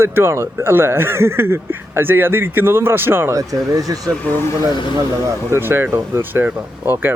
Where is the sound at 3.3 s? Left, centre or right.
Right.